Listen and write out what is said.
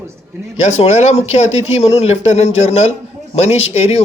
या सोहळ्याला मुख्य अतिथी म्हणून लेफ्टनंट जनरल मनीष एरी.